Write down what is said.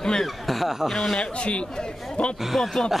Come here. Get on that sheet. Bump, bump, bump.